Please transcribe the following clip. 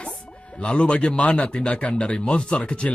Lalu bagaimana tindakan dari monster kecil?